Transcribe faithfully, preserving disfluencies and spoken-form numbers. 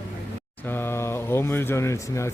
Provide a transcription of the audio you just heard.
자, 어물전을 지나.